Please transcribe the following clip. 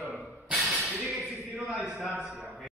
Tiene que existir una distancia, ¿ok?